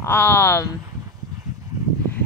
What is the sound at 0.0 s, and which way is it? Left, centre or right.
Speech, left.